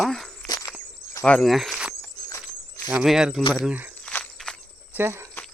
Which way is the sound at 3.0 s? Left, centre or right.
Centre.